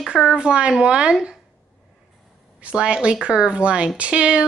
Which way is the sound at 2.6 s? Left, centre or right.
Centre.